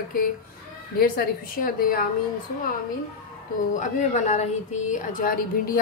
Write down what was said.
रखे, ढेर सारी खुशियाँ दे, आमीन सुम्मा आमीन। तो अभी मैं बना रही थी अचारी भिंडियाँ।